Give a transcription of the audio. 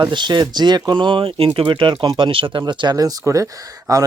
বাংলাদেশে যে কোনো ইনকিউবেটর কোম্পানির সাথে আমরা চ্যালেঞ্জ করে আমরা।